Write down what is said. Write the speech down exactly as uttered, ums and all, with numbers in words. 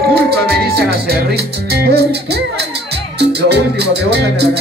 Culpa me dicen a Cerrín. ¿Por qué? Lo último que botan de la